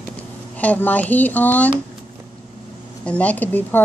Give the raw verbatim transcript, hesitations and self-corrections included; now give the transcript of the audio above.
Have my heat on, and that could be part.